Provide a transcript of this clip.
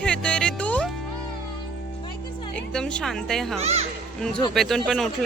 खेळतोय रे तू? एकदम शांत आहे हा. झोपेतून पण उठला.